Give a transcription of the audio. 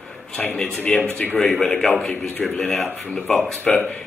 Taking it to the nth degree where the goalkeeper's dribbling out from the box. But